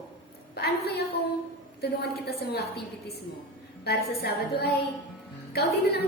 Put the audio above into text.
Paano kaya kung tulungan kita sa mga activities mo? Para sa Sabado ay kaunti na lang.